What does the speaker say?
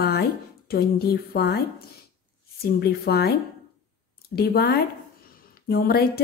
By 25. Simplify. Divide numerator.